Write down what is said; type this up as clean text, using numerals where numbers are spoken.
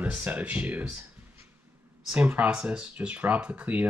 This set of shoes. Same process, just drop the cleat.